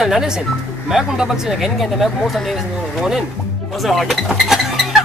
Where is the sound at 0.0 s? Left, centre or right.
Centre.